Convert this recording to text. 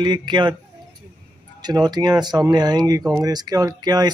लिए क्या चुनौतियां सामने आएंगी कांग्रेस के और क्या?